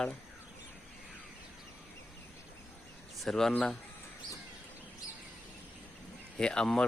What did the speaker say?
सर्वांना हे.